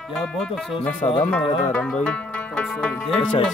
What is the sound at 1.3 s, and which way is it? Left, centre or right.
Music, left.